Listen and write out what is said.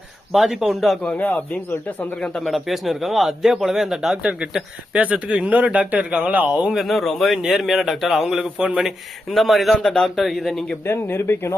பாதிப்பை உண்டாக்குவாங்க அப்படின்னு சொல்லிட்டு சந்திரகாந்தா மேடம் பேசினு இருக்காங்க. அதே போலவே அந்த டாக்டர் கிட்ட பேசுறதுக்கு இன்னொரு டாக்டர் இருக்காங்களா, அவங்க வந்து ரொம்பவே நேர்மையான டாக்டர். அவங்களுக்கு ஃபோன் பண்ணி இந்த மாதிரி தான் அந்த டாக்டர், இதை நீங்க எப்படியாவது நிரூபிக்கணும்.